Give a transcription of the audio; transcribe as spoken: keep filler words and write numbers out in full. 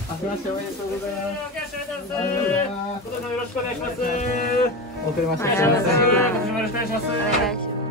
明けましておめでとうございます。今年もよろしくお願いします。遅れました。今年もよろしくお願いします。お願いします。